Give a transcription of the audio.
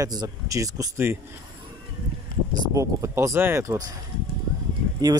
Через кусты сбоку подползает вот и